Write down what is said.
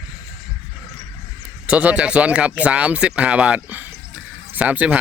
สดๆจากสวนครับ35 บาท35